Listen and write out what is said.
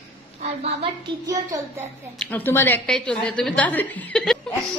আর বাবার তৃতীয় চলতেছে। তোমার একটাই চলছে, তুমি তাড়াতাড়ি।